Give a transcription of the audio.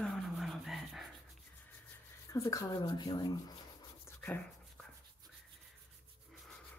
A little bit. How's the collarbone feeling? It's okay. Okay.